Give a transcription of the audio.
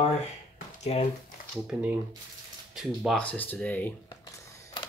Again, opening two boxes today.